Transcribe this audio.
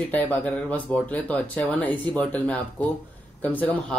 Type अगर आपके पास bottle है तो अच्छा है, वरना इसी बॉटल में आपको कम से कम।